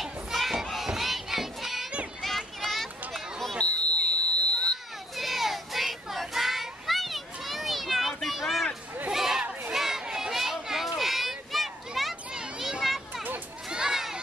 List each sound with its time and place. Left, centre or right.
0.0 s children playing: centre
0.8 s crowd: centre
2.2 s a sound: centre
3.6 s smoke detector: left
5.1 s child singing: centre
9.1 s crowd: centre
9.7 s children playing: centre
12.3 s children playing: centre
12.8 s children playing: centre
13.7 s children playing: centre